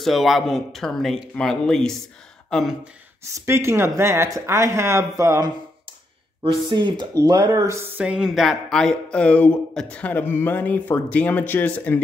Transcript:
So I won't terminate my lease. Speaking of that, I have received letters saying that I owe a ton of money for damages in